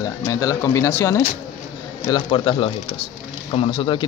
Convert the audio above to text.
Mediante las combinaciones de las puertas lógicas. Como nosotros aquí